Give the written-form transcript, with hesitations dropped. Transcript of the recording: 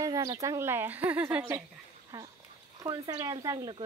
झाला चांगला आहे. हा, फोन सगळ्यांना चांगलं.